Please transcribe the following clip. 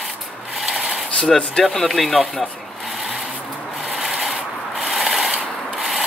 So that's definitely not nothing.